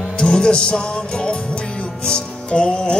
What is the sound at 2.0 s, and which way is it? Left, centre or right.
Music, left.